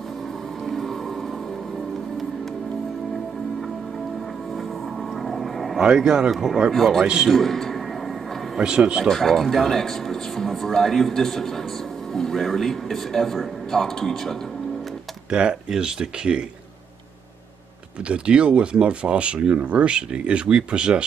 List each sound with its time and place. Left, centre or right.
0.7 s a sound: centre
5.2 s vehicle: centre
5.8 s speech: centre
8.5 s speech: centre
9.1 s speech: centre
15.2 s speech: centre
18.0 s speech: centre